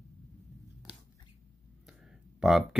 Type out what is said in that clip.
Bob